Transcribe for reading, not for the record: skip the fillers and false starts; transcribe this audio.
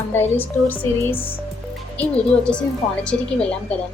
Diaries tour series. ఈ video వచ్చేసి మేము పాండిచ్చేరికి వెళ్ళాం కదండి.